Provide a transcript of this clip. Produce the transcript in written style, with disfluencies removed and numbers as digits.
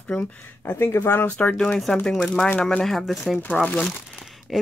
Room. I think if I don't start doing something with mine, I'm going to have the same problem.